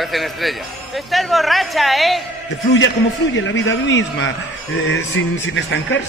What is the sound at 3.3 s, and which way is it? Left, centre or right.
A man's voice, left.